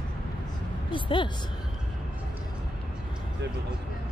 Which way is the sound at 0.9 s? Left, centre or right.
Centre.